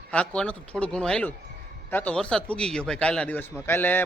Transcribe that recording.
હાંકવાનું તો થોડું ઘણું હાલ્યું, ત્યાં તો વરસાદ પૂગી ગયો ભાઈ કાલના દિવસમાં. કાલે.